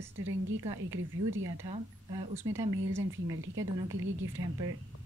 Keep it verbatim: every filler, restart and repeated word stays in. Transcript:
सतरंगी का एक रिव्यू दिया था, उसमें था mails and female, ठीक है, दोनों के लिए गिफ्ट हैम्पर।